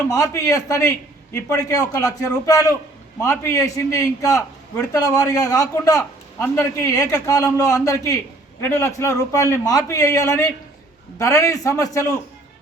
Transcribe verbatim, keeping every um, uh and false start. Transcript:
మాఫీ చేస్తని ఇప్పటికే ఒక లక్ష రూపాయలు మాఫీ చేసింది. ఇంకా విడతల వారీగా కాకుండా అందరికీ ఏకకాలంలో అందరికీ రెండు లక్షల రూపాయలని మాఫీ చేయాలని, ధరణి సమస్యలు.